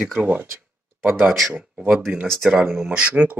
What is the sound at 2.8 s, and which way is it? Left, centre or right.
Speech, centre.